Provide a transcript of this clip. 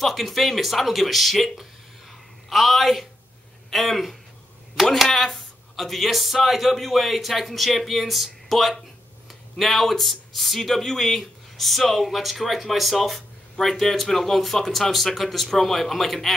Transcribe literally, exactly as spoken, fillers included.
Fucking famous. I don't give a shit. I am one half of the S I W A Tag Team Champions, but now it's C W E, so let's correct myself right there. It's been a long fucking time since I cut this promo. I'm like an